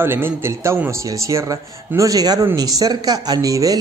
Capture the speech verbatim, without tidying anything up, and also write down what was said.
Lamentablemente el Taunus y el Sierra no llegaron ni cerca al nivel.